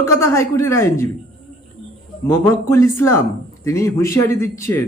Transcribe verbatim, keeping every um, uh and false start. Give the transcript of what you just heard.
কলকাতা হাইকোর্টের আইনজীবী মোফাক্কেরুল ইসলাম তিনি হুঁশিয়ারি দিচ্ছেন।